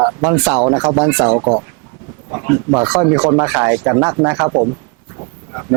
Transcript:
วันเสาร์นะครับ วันเสาร์ก็ บ่ค่อยมีคนมาขายกั๋นนักนะครับผม